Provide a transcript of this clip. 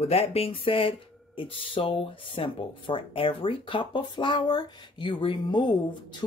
With that being said, it's so simple. For every cup of flour, you remove 2.